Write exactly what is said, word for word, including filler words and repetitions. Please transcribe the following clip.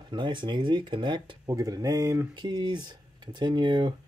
Nice and easy. Connect. We'll give it a name, keys, continue.